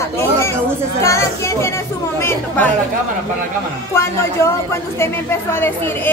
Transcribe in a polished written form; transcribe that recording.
Cada quien tiene su momento. Para la cámara, para la cámara. Cuando usted me empezó a decir.